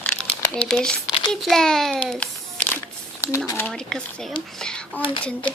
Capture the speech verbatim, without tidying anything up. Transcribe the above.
Ve bir Skittles. Skittles'ın harikası. Onun için de.